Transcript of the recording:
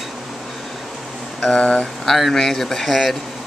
Iron Man's got the head.